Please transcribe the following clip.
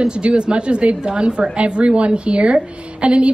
To do as much as they've done for everyone here, and then even.